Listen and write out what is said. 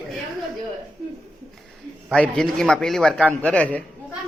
ભાઈ જિંદગીમાં પહેલી વાર કામ કરે છે.